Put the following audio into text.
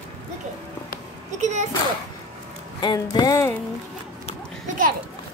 Look at this. And then look at it.